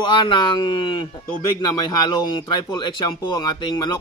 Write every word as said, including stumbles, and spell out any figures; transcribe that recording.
Ng tubig na may halong triple X shampoo ang ating manok.